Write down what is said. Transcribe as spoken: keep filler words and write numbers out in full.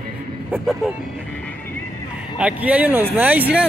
Aquí hay unos nice, mira.